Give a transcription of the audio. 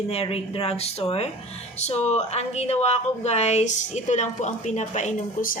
Generic drugstore. So, ang ginawa ko guys, ito lang po ang pinapainom ko sa